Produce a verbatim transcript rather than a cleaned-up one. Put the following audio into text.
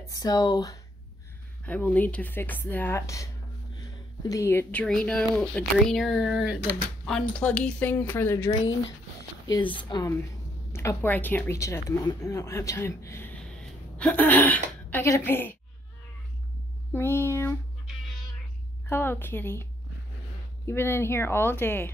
So I will need to fix that. The draino, the drainer, the unpluggy thing for the drain is um, up where I can't reach it at the moment. I don't have time. I gotta pee. Meow. Hello, kitty. You've been in here all day.